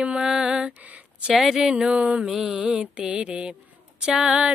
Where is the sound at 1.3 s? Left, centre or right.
Centre.